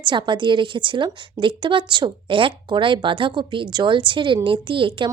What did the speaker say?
চাপা দিয়ে রেখেছিলাম। দেখতে পাচ্ছ, এক কড়াই বাঁধাকপি জল ছেড়ে নেতিয়ে কেমন।